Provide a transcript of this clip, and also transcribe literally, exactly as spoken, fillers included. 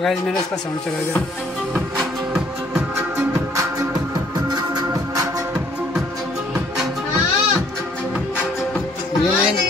Guys मैंने इसका sound चला दिया। ये मैंने।